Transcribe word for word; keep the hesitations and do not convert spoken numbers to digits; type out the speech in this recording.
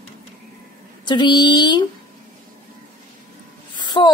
three, four.